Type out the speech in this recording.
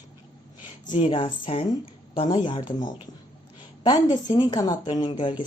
Zira sen bana yardım oldun. Ben de senin kanatlarının gölgesinde.